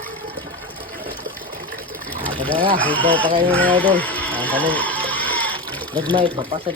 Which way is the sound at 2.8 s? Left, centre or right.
Centre.